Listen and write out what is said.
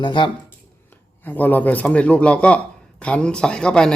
นะครับ น้ำเกาหลอดแบบสำเร็จรูปเราก็ขันใส่เข้าไปใน